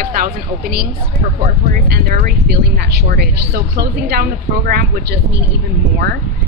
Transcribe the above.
5,000 openings for court reporters, and they're already feeling that shortage. So closing down the program would just mean even more.